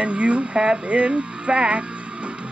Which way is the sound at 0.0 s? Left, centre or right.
Right.